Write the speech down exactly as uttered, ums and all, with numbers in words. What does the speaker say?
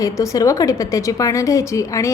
तो सर्व कढीपत्त्याची पानं घ्यायची आणि.